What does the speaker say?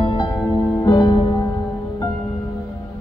(no speech)